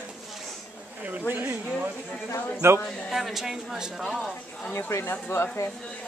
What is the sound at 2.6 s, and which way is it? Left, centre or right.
Speech, right.